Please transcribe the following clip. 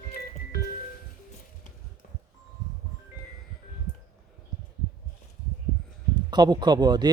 Kabuk kabuğa.